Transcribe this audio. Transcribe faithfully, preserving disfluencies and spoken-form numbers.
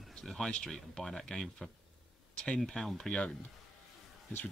the high street and buy that game for ten pound pre-owned. It's